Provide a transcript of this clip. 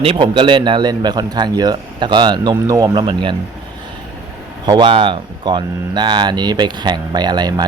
นี้ผมก็เล่นนะเล่นไปค่อนข้างเยอะ แต่ก็นุ่มๆแล้วเหมือนกัน เพราะว่าก่อนหน้านี้ไปแข่งไปอะไรมา